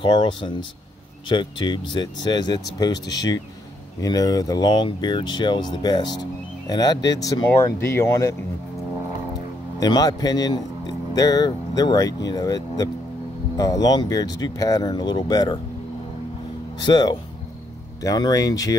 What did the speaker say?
Carlson's choke tubes that says it's supposed to shoot, you know, the Longbeard shells the best. And I did some R&D on it, and in my opinion, they're right. You know, the Longbeards do pattern a little better. So, downrange here.